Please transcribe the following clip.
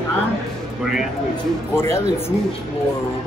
A Corea del Sur. Corea del Sur por